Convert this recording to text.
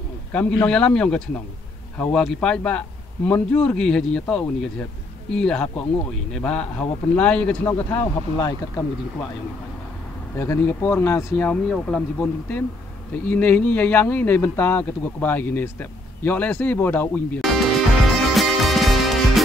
Kam ki nongyalam yong ka chnong, hawa ki paidbah mynjur ki hei jingyatoh wa kani ka jhep, i leh hap kohnguh i, neibhah hawa pynlai ka chnong ka thaw, hap pynlai katkam ka jingkwah yong ki paidbah. Tæ kani ka por nga sñiaw mi u klam chibun kyntien, tæ i neini ya yang i neibynta katu ka kbai ki ne step. Yoh lehse bo daw uiñ biang.